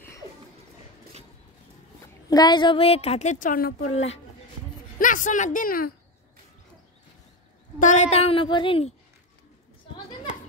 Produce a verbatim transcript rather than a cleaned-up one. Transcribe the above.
Guys अब एक हातले चढ्न पर्ला। न समात्दैन, तँलाई त आउन पर्यो नि।